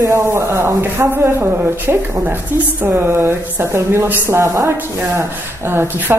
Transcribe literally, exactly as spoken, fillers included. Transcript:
Un graveur tchèque, un artiste qui s'appelle Miloš Slava, qui, a, qui